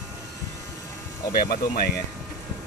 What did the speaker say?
ออกแบบมาตัวใหม่ไง